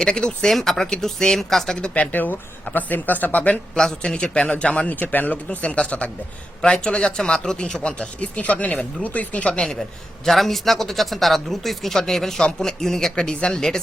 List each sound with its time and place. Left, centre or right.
0.0 s speech: centre
0.4 s speech: centre
1.8 s speech: left
2.1 s speech: left
3.8 s speech: centre; by 5.4 s left
5.5 s speech: left
10.2 s speech: centre